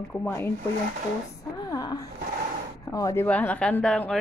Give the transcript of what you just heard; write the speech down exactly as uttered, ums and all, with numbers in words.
Kumain po yung pusa. Oh, di ba? Nakaandar ang.